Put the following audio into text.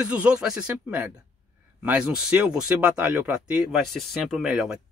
Dos outros vai ser sempre merda. Mas no seu, você batalhou pra ter, vai ser sempre o melhor. Vai.